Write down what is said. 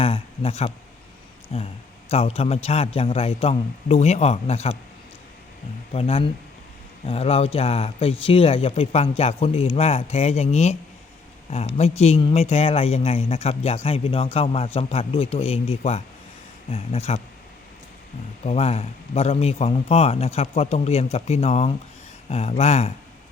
นะครับ เก่าธรรมชาติอย่างไรต้องดูให้ออกนะครับ เพราะนั้น เราจะไปเชื่ออย่าไปฟังจากคนอื่นว่าแท้อย่างนี้ ไม่จริงไม่แท้อะไรยังไงนะครับ อยากให้พี่น้องเข้ามาสัมผัสด้วยตัวเองดีกว่า นะครับ เพราะว่าบารมีของหลวงพ่อนะครับ ก็ต้องเรียนกับพี่น้อง ว่า